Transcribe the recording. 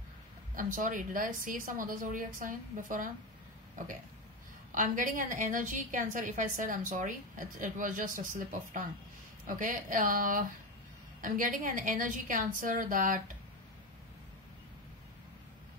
I'm sorry, did I see some other zodiac sign beforehand? Okay. I'm getting an energy, Cancer. If I said I'm sorry, it was just a slip of tongue. Okay. I'm getting an energy, Cancer, that